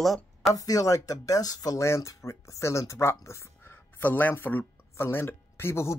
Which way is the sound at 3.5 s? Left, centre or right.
Left.